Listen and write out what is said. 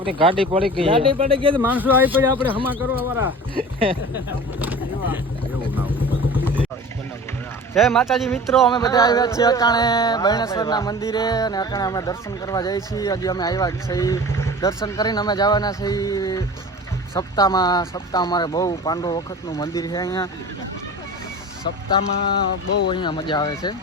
આપણી ગાડી પડી ગઈ. ગાડી પડી ગઈ તો માણસો આવી પડે, આપણે હમા કરવા વાળા. જય માતાજી મિત્રો, અમે બધા આવ્યા છીએ અટાણે બરણેશ્વરના મંદિરે અને અટાણે અમે દર્શન કરવા જઈએ છીએ. હજી અમે આવ્યા જ છીએ, દર્શન કરીને અમે જવાના છીએ સપ્તાહમાં. સપ્તાહ અમારે બહુ પાંડવો વખતનું મંદિર છે અહીંયા. સપ્તાહમાં બહુ અહીંયા મજા આવે છે.